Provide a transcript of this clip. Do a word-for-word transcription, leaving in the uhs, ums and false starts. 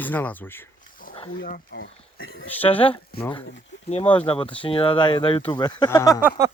Znalazłeś. Szczerze? No. Nie można, bo to się nie nadaje na YouTube. A.